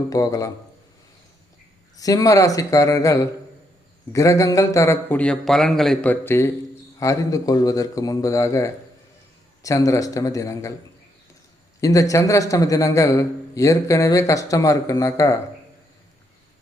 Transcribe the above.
போகலாம். சிம்ம ராசிக்காரர்கள் கிரகங்கள் தரக்கூடிய பலன்களை பற்றி அறிந்து கொள்வதற்கு முன்பதாக சந்திராஷ்டம தினங்கள். இந்த சந்திராஷ்டம தினங்கள் ஏற்கனவே கஷ்டமாக இருக்குன்னாக்கா.